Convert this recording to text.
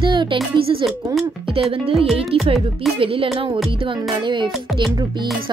10 pieces இருக்கும். இதை வந்து 85 ருபீஸ். வெளியிலலாம் ஒரு இது வாங்கினாலே 10 ருபீஸ்.